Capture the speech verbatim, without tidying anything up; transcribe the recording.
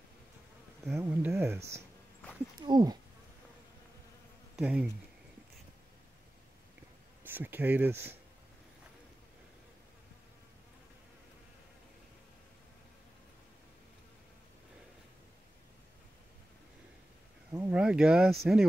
That one does. Oh, dang cicadas. All right, guys. Anyway.